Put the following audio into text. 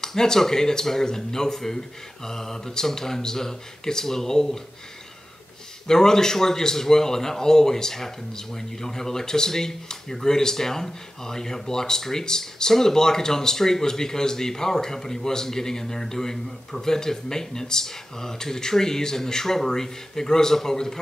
And that's okay, that's better than no food, but sometimes gets a little old. There were other shortages as well, and that always happens when you don't have electricity. Your grid is down, you have blocked streets. Some of the blockage on the street was because the power company wasn't getting in there and doing preventive maintenance to the trees and the shrubbery that grows up over the